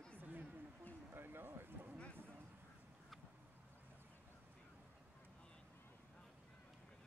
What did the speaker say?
To make you an appointment. I know, I told you.